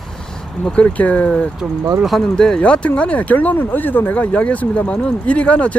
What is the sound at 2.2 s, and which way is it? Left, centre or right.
Speech, centre.